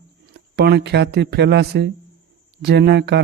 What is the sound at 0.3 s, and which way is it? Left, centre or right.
Speech, right.